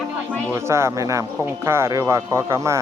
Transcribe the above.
บูชาแม่น้ำคงคาหรือว่าขอขมา